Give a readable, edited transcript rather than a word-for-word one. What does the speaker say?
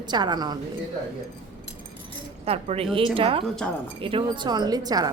4 আনা অনলি। তারপরে এটা হচ্ছে মাত্র 4 আনা। এটা হচ্ছে অনলি 4 আনা।